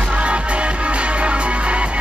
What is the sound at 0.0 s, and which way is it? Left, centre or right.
Music, right.